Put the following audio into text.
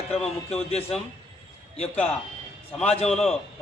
కార్యక్రమం ముఖ్య ఉద్దేశం ఈ యొక్క సమాజంలో.